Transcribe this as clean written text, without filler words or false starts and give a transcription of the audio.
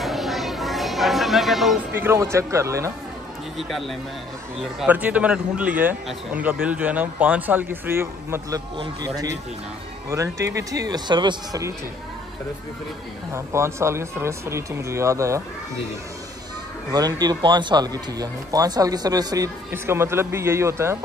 ऐसे मैं कहता हूँ स्पीकरों को चेक कर लेना। जी जी कर लें, मैं लड़का पर्ची तो मैंने ढूंढ ली है। अच्छा। उनका बिल जो है ना 5 साल की फ्री, मतलब उनकी थी वारंटी थी ना, वारंटी भी थी, सर्विस फ्री थी। सर्विस भी फ्री थी। हाँ, 5 साल की सर्विस फ्री थी, मुझे याद आया। जी जी। वारंटी तो 5 साल की थी, यानी 5 साल की सर्विस फ्री, इसका मतलब भी यही होता है।